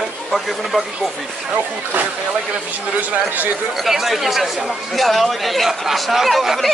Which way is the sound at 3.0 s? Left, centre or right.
Right.